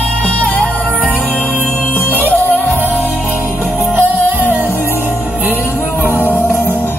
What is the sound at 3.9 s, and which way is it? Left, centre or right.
Music, right.